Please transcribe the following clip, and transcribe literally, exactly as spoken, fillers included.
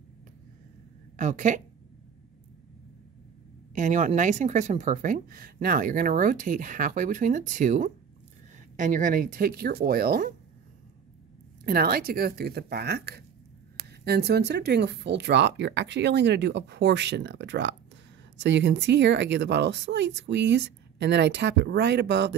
Okay. And you want nice and crisp and perfect. Now you're gonna rotate halfway between the two, and you're gonna take your oil, and I like to go through the back. And so instead of doing a full drop, you're actually only gonna do a portion of a drop. So you can see here, I give the bottle a slight squeeze, and then I tap it right above the